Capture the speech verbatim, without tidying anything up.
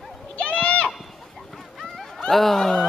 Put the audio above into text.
あ。